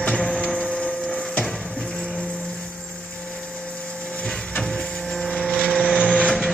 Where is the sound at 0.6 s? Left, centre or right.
Centre.